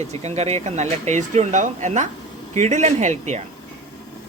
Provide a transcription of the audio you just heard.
Chicken കറിയൊക്കെ നല്ല ടേസ്റ്റും ഉണ്ടാവും, എന്നാൽ കിടിലൻ ഹെൽത്തിയാണ്.